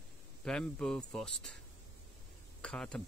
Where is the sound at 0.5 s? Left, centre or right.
Centre.